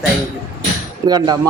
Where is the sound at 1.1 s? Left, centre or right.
Centre.